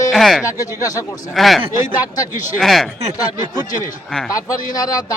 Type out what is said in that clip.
ইনাকে জিজ্ঞাসা করছেন এই দাগটা কিসের, এটা নিখুঁত জিনিস। তারপর ইনারা।